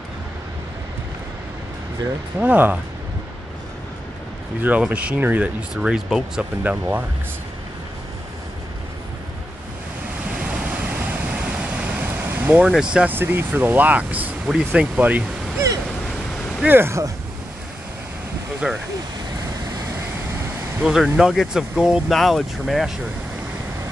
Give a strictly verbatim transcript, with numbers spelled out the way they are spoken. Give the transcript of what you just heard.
Is there? Ah. These are all the machinery that used to raise boats up and down the locks. More necessity for the locks. What do you think, buddy? Yeah. Those are those are nuggets of gold knowledge from Asher.